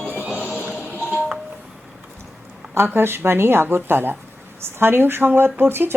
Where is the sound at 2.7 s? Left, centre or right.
Right.